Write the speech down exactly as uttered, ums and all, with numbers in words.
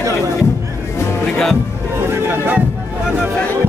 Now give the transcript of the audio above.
Obrigado.